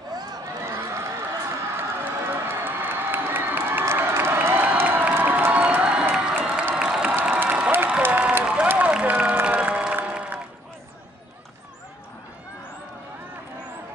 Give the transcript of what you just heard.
Michael Gallagher.